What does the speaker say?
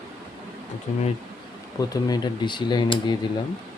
প্রথমে এটা ডিসি লাইনে দিয়ে দিলাম।